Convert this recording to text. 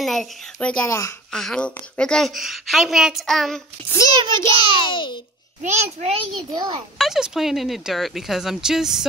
We're gonna hi Brant, Supergate! Brant, what are you doing? I'm just playing in the dirt because I'm just